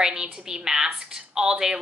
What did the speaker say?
I need to be masked all day.